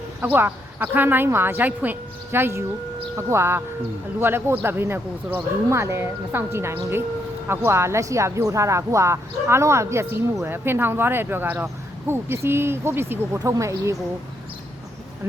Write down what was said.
အခုကအခန်းတိုင်းမှာရိုက်ဖွင့်ရိုက်ယူအခုကလူကလည်းကိုယ့်အသက်ဘေးနဲ့ကိုယ်ဆိုတော့ဘယ်သူမှလည်းမစောင့်ကြည့်နိုင်ဘူးလေ။အခုကလက်ရှိကပြိုထားတာအခုကအားလုံးကပျက်စီးမှုပဲအဖင်ထောင်သွားတဲ့အတွက်ကတော့အခုပစ္စည်းကိုပစ္စည်းကိုကိုထုတ်မဲ့အရေးကို။